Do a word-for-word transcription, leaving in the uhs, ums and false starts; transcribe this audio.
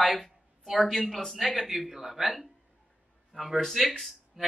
fourteen plus negative eleven. Number six,